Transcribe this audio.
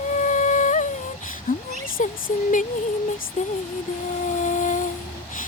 Ama sensin bilmek isteyden.